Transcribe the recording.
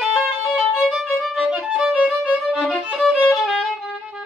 (no speech)